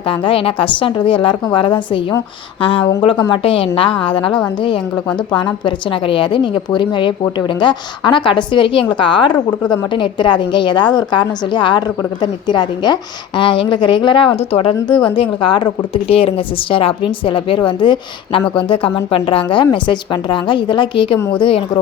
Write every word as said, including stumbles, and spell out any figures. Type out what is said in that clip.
இருக்காங்க. ஏன்னா கஷ்டன்றது எல்லாருக்கும் வரதான் செய்யும். உங்களுக்கு மட்டும் என்ன, அதனால் வந்து எங்களுக்கு வந்து பணம் பிரச்சனை கிடையாது. நீங்கள் பொறுமையாகவே போட்டு விடுங்க. ஆனால் கடைசி வரைக்கும் எங்களுக்கு ஆர்டர் கொடுக்குறத மட்டும் நிறுத்திடாதீங்க. ஏதாவது ஒரு காரணம் சொல்லி ஆர்டர் கொடுக்குறத நிறுத்திடாதீங்க. எங்களுக்கு ரெகுலராக வந்து தொடர்ந்து வந்து எங்களுக்கு ஆர்டர் கொடுத்துக்கிட்டே இருங்க சிஸ்டர் அப்படின்னு சில பேர் வந்து நமக்கு வந்து கமெண்ட் பண்ணுறாங்க, மெசேஜ் பண்ணுறாங்க. இதெல்லாம் கேட்கும் போது எனக்கு.